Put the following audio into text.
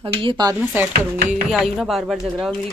अभी ये बाद में सेट करूँगी, ये आयु ना बार बार जग रहा है, मेरी।